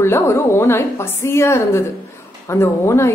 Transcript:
உள்ள ஒரு ஓநாய் பசியா இருந்தது. அந்த ஓநாய்.